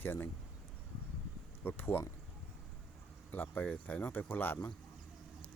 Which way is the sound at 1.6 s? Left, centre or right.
Left.